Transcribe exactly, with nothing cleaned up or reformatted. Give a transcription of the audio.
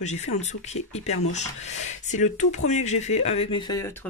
J'ai fait en dessous qui est hyper moche. C'est le tout premier que j'ai fait avec mes feutres.